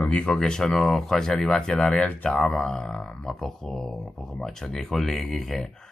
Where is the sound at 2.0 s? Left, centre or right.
Left.